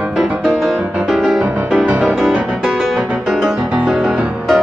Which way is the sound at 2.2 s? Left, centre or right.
Centre.